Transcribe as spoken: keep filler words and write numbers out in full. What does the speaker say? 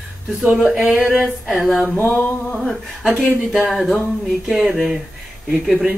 Tú solo eres el amor a quien he dado mi querer y que.